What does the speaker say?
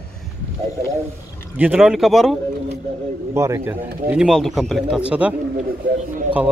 Гидравлика барбы? Бар экен. Минималдуу комплектацияда.